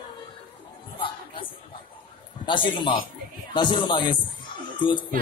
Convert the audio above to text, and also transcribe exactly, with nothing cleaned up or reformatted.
Nasi lemak. Nasi lemak is good food.